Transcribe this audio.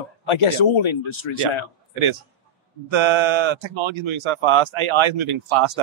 I guess, all industries now. It is. The technology is moving so fast. AI is moving faster.